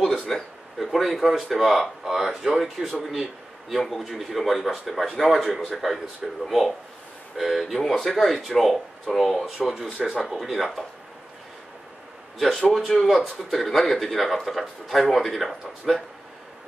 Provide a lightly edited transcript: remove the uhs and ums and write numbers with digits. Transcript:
ですね。これに関しては非常に急速に日本国中に広まりまして、火縄銃の世界ですけれども、日本は世界一のその小銃生産国になった。じゃあ小銃は作ったけど何ができなかったかというと、大砲ができなかったんですね。